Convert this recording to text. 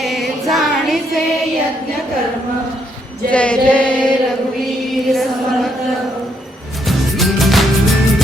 जाणीजे यज्ञ कर्म. जय जय रघुवीर समर्थ.